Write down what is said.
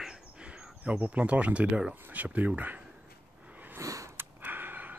Jag var på plantagen tidigare då. Jag köpte jord.